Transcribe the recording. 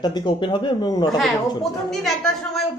দিকে ওপেন হবে এবং 9টা পর্যন্ত হ্যাঁ, ও চলবে। প্রথম দিন 1টার সময়।